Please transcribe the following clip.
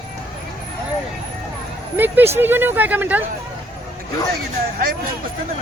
मी एक पिशवी घेऊन येऊ का एका मिनिटात? घेऊन या की नाही, हाय पिशवी बसते ना.